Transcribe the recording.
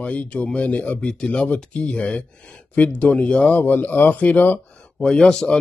जो मैंने अभी तिलावत की है, फ़िद दुनिया वल आखिरा। व।